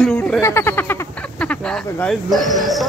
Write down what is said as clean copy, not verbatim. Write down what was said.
लूट रहे हैं यहाँ पे गाइस, लूट रहे हैं।